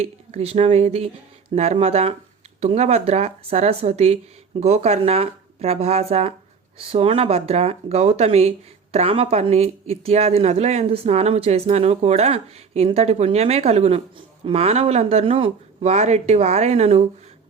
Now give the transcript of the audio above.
కృష్ణవేది, నర్మద, తుంగభద్ర, సరస్వతి, గోకర్ణ, ప్రభాస, సోణభద్ర, గౌతమి, త్రామపర్ణి ఇత్యాది నదుల యందు స్నానము చేసినను కూడా ఇంతటి పుణ్యమే కలుగును. మానవులందరినూ వారెట్టి వారైనను.